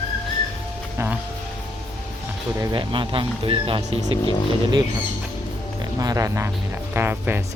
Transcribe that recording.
นะ ผู้ใดแวะมาทางโตโยต้าศรีสะเกษก็อย่าลืมครับ แวะมาร้านนางนี่แหละกาแฟส